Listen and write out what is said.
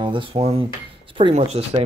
Now this one is pretty much the same.